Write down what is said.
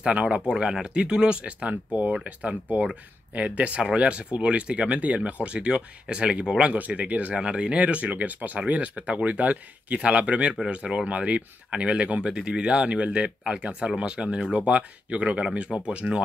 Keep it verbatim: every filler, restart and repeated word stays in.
Están ahora por ganar títulos, están por, están por eh, desarrollarse futbolísticamente y el mejor sitio es el equipo blanco. Si te quieres ganar dinero, si lo quieres pasar bien, espectáculo y tal, quizá la Premier, pero desde luego el Madrid a nivel de competitividad, a nivel de alcanzar lo más grande en Europa, yo creo que ahora mismo pues no.